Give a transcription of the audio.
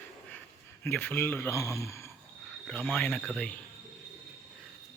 இங்கே ஃபுல் ராமாயண கதை.